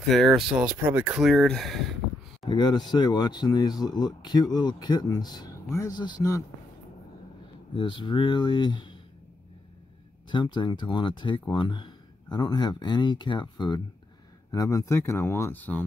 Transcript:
The aerosol's probably cleared. I gotta say, watching these cute little kittens, why is this not... It's really tempting to want to take one. I don't have any cat food, and I've been thinking I want some.